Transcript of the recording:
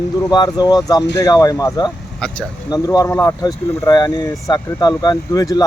नंदुरबार जवळ जामदे गाव आहे माझं. नंदुरबार मला 28 किलोमीटर आहे आणि साक्री तालुका आणि धुळे जिल्हा.